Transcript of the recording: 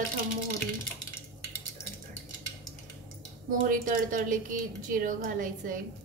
प्रथम मोहरी तडतडली की जिरं घालायचं आहे.